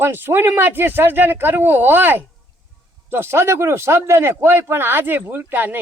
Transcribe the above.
પણ શૂન્યમાંથી સર્જન કરવું હોય તો સદગુરુ શબ્દને કોઈ પણ આજે ભૂલતા નહીં.